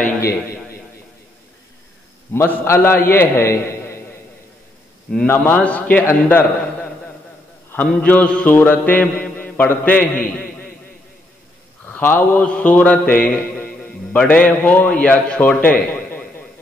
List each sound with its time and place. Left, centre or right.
2.3 s a man's voice: left
5.4 s music: left
6.0 s a man's voice: left
7.7 s music: left
8.5 s a man's voice: left
11.9 s music: left
14.1 s a man's voice: centre; by 16.4 s left